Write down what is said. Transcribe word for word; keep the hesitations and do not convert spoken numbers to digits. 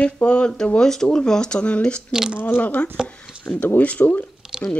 På The Voice-stol, bare at den er litt normalere enn The Voice-stol. Men